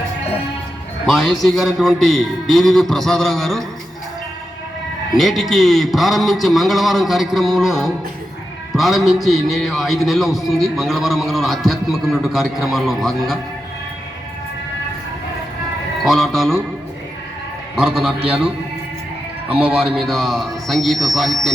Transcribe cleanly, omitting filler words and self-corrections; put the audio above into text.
మా AC గారైనటువంటి DVV Prasadarao గారు నేటికి ప్రారంభించే మంగళవారం కార్యక్రమంలో ప్రారంభించి 5 నెలలు వస్తుంది. మంగళవారం ఆధ్యాత్మికమైన కార్యక్రమాల్లో భాగంగా కోలాటాలు, భరతనాట్యాలు, అమ్మవారి మీద సంగీత సాహిత్య.